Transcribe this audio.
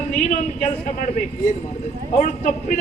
ನೀನೊಂದು ಕೆಲಸ ಮಾಡ್ಬೇಕು. ಏನು ಮಾಡ್ಬೇಕು? ಅವಳು ತಪ್ಪಿದ.